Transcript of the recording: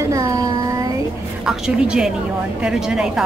Janay. Actually, Jenny yon. Pero Janay.